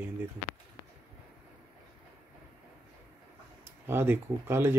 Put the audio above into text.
ایہدے توں۔ آہ دیکھو، کل۔